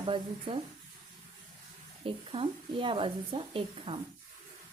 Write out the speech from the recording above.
बाजूचा एक खांब, या बाजूचा एक खांब.